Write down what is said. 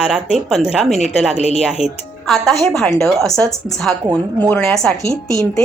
12 ते 15 मिनिटं लागलेली आहेत. आता हे भांडं असंच झाकून मुरण्यासाठी 3 ते